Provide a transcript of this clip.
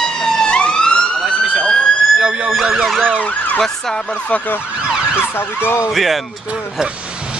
Yo, yo, yo, yo, yo. West Side, motherfucker. This is how we do. The end.